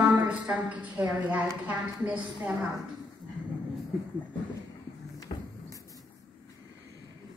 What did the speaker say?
Drummers from Kecheri, I can't miss them out.